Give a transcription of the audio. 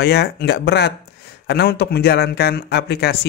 Supaya nggak berat. Karena untuk menjalankan aplikasi